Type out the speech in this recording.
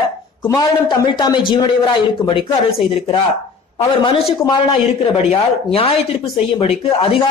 குமாரனும் தம்மில் தாமே ஜீவனுடையவராய் இருக்கும்படிக்கு அருள் செய்திருக்கிறார். அவர் மனுஷகுமாரனாய் இருக்கிறபடியால் நியாய தீர்ப்பு செய்யும்படிக்கு அதிகாரம்.